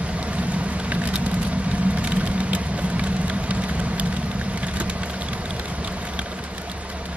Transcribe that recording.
(no speech)